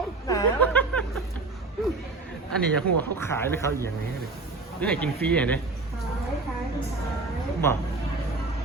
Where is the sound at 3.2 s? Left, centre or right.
Centre.